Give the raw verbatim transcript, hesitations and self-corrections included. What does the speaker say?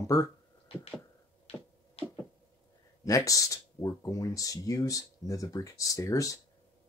Next, we're going to use nether brick stairs.